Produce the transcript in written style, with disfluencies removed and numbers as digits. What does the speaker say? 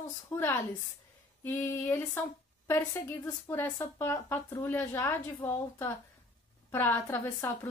Os Rurales. E eles são perseguidos por essa patrulha já de volta para atravessar para o